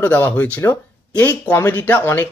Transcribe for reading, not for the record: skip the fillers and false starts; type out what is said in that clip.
দেওয়া হয়েছিল। এই কমেডিটা অনেক।